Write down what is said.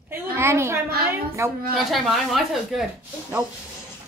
Hey, look, you wanna try mine? Nope. You wanna try mine? Mine sounds good. Nope.